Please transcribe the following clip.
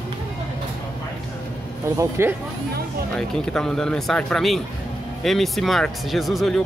Vai levar o quê? Aí, quem que tá mandando mensagem pra mim? MC Marx. Jesus olhou.